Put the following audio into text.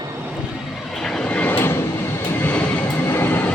(no speech)